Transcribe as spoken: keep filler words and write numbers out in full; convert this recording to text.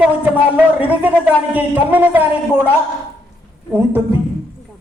ఉద్యమాల్లో రివిజనిజానికి, కమ్యూనిజానికి కూడా ఉంటుంది.